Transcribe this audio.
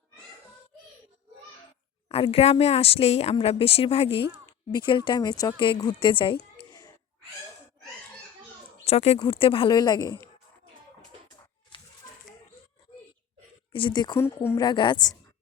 আর গ্রামে আসলেই আমরা বেশিরভাগই বিকেল টাইমে চকে ঘুরতে যাই। চকে ঘুরতে ভালোই লাগে। এই যে দেখুন কুমড়া গাছ।